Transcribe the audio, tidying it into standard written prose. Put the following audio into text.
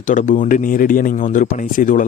தொடர்பு கொண்டு நேரடியாக நீங்கள் வந்து விற்பனை செய்து கொள்ளலாம்.